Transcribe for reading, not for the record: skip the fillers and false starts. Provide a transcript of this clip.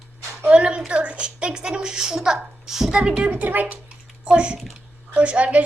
Oğlum dur. Tek istedim şurada videoyu bitirmek. Koş. Koş arkadaşlar.